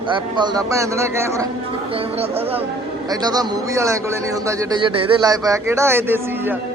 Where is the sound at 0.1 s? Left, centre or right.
Centre.